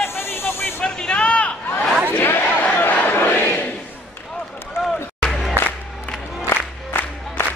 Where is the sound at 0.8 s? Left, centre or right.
Centre.